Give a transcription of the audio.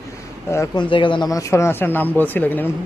কোন জায়গা যেন মানে স্মরণ নাম বলছিল, কিন্তু।